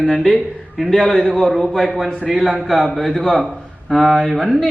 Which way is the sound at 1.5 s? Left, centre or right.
Centre.